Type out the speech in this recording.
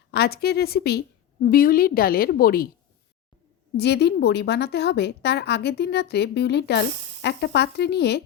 আজকের রেসিপি বিউলির ডালের বড়ি। যেদিন বড়ি বানাতে হবে তার আগের দিন রাত্রে বিউলির ডাল একটা পাত্রে নিয়ে।